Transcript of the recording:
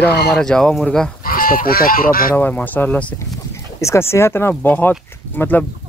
हमारा जावा मुर्गा, इसका पोटा पूरा भरा हुआ है माशाअल्लाह से। इसका सेहत ना बहुत मतलब।